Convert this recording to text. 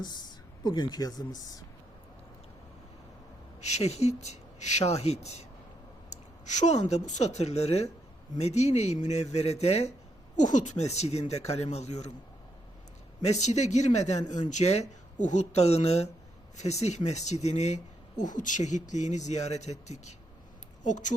Bugünkü yazımız. Şehit, şahit. Şu anda bu satırları Medine-i Münevvere'de Uhud Mescidinde kaleme alıyorum. Mescide girmeden önce Uhud Dağı'nı, Fesih Mescidini, Uhud şehitliğini ziyaret ettik. Okçu